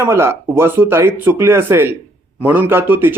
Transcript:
मला वसुताई चुकली असेल म्हणून का तू तिच्या